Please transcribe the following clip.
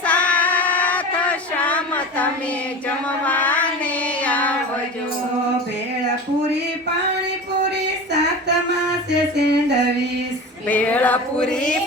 સાથ, શ્યામ તમે જમવાને આવજો. ભેળ પૂરી પાણી પૂરી, સાતમા છે સેન્ડવીચ. ભેળપુરી.